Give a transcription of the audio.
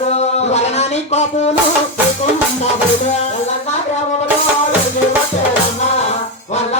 వలనాని కాపులు. ఎల్లన్న గ్రామంలో వెలిగి వచ్చేరమ్మ. వల్ల.